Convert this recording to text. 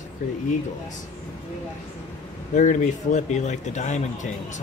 For the Eagles. They're going to be flippy like the Diamond Kings.